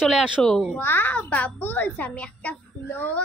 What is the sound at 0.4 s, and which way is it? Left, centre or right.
Speech, centre.